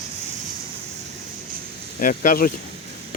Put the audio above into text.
Як кажуть,